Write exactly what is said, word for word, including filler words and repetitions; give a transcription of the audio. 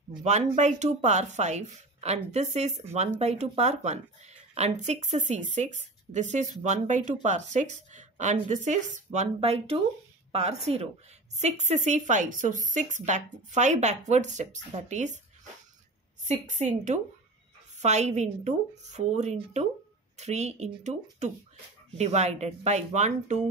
one by two power five and this is one by two power one, and six C six, this is one by two power six and this is one by two power zero. six C five, so six back, five backward steps, that is six into five into four into three into two divided by one, two.